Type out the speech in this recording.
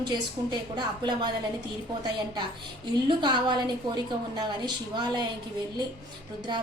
చేసుకుంటే కూడా అప్పుల బాధలన్నీ తీరిపోతాయంట. ఇల్లు కావాలని కోరిక ఉన్నా కానీ శివాలయానికి వెళ్ళి.